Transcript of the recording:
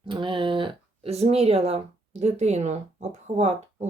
Зміряла дитину обхват.